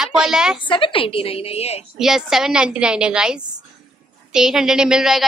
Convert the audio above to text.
वाला है। 799 है ये। यस, 799 है गाइस, 800 में मिल रहा है।